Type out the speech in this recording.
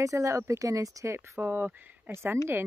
Here's a little beginner's tip for ascending.